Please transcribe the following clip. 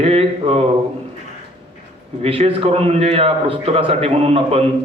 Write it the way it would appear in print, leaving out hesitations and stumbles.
हे विशेष करून म्हणजे या पुस्तकासाठी म्हणून आपण.